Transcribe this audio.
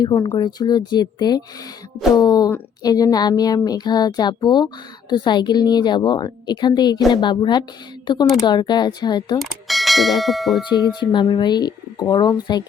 Phone করেছিল যেতে, তো এই জন্য আমি আর মেঘা যাবো। তো সাইকেল নিয়ে যাব এখান থেকে এখানে বাবুরহাট, তো কোনো দরকার আছে হয়তো। তো দেখো পৌঁছে গেছি মামির বাড়ি। গরম সাইকেল।